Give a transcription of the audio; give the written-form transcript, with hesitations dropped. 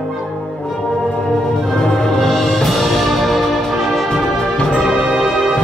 (no speech)